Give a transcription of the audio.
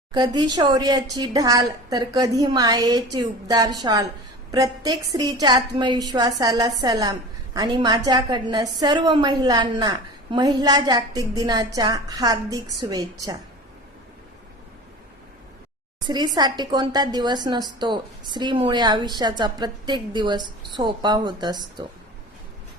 कधी शौर्याची ढाल तर कधी मायेची उबदार शाल. प्रत्येक स्त्रीच्या आत्मविश्वासाला सलाम आणि माझ्याकडनं सर्व महिलांना महिला जागतिक दिनाच्या हार्दिक शुभेच्छा. स्त्रीसाठी कोणता दिवस नसतो. स्त्रीमुळे आयुष्याचा प्रत्येक दिवस सोपा होत असतो.